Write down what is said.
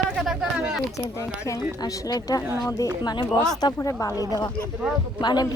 এই যে দেখেন, আসলে এটা নদী মানে বস্তা ভরে বালি দেওয়া, মানে।